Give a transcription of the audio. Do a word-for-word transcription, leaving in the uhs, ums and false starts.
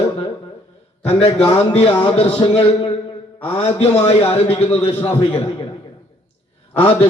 തന്റെ ഗാന്ധി ആദർശങ്ങൾ ആദ്യമായി ആരംഭിക്കുന്നത് ദക്ഷിണാഫ്രിക്കയിലാണ്. ആ.